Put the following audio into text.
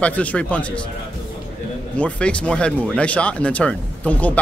Back to the straight punches. More fakes, more head movement. Nice shot, and then turn. Don't go back.